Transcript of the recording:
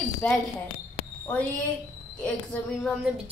Bed है और ये एक ज़मीन में हमने।